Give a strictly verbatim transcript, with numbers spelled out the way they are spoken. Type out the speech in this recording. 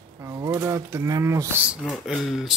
Ahora tenemos el